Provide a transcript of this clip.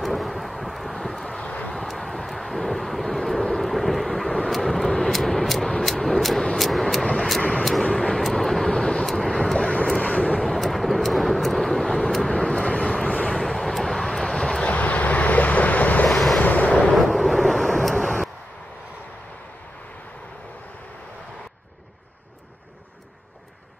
(no speech)